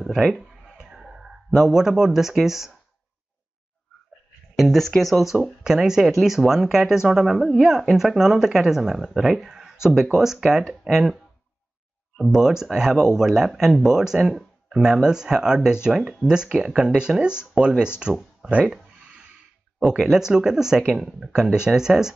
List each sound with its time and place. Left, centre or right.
0.7 s speech: centre
4.6 s speech: centre
12.2 s speech: centre
19.8 s speech: centre